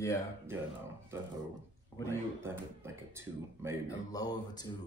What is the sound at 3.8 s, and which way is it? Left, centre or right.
Speech, centre.